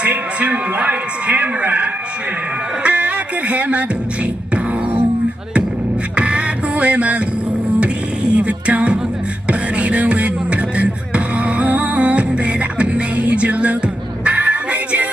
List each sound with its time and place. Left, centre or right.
0.0 s a man's voice: right
6.1 s music: right